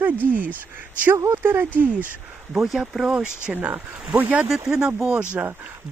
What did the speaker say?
Радієш? Чого ти радієш? Бо я прощена, бо я дитина Божа.